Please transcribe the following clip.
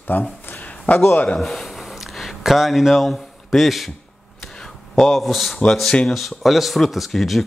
Tá? Agora, carne não, peixe, ovos, laticínios, olha as frutas, que ridículo.